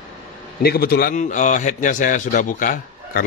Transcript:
Ini kebetulan headnya saya sudah buka.